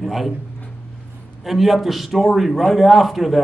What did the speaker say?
Right? And yet the story right after that.